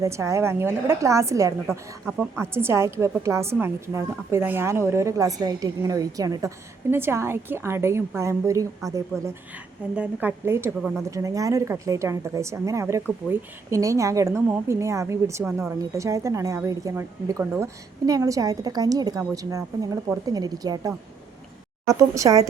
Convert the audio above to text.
ചായ വാങ്ങി വന്നു. ഇവിടെ ക്ലാസ്സിലായിരുന്നു കേട്ടോ. അപ്പം അച്ഛൻ ചായക്ക് പോയപ്പോൾ ക്ലാസ്സും വാങ്ങിയിട്ടുണ്ടായിരുന്നു. അപ്പോൾ ഇതാ ഞാൻ ഓരോരോ ഗ്ലാസ്സിലായിട്ട് ഇങ്ങനെ ഒഴിക്കുകയാണ് കേട്ടോ. പിന്നെ ചായക്ക് അടയും പഴംപൊരിയും അതേപോലെ എന്തായിരുന്നു കട്ട്ലേറ്റൊക്കെ കൊണ്ടുവന്നിട്ടുണ്ട്. ഞാനൊരു കട്ട്ലേറ്റാണ് കേട്ടോ കഴിച്ചത്. അങ്ങനെ അവരൊക്കെ പോയി. പിന്നെയും ഞാൻ കിടന്നു. മോൻ പിന്നെ ആവി പിടിച്ച് വന്ന് ഉറങ്ങി കേട്ടോ. ചായത്തന്നാണ് ആവി പിടിക്കാൻ വേണ്ടി കൊണ്ടുപോകുക. പിന്നെ ഞങ്ങൾ ചായത്തിന്റെ കഞ്ഞി എടുക്കാൻ പോയിട്ടുണ്ടായിരുന്നു. അപ്പം ഞങ്ങൾ പുറത്തിങ്ങനെ ഇരിക്കുക കേട്ടോ. അപ്പം ചായ.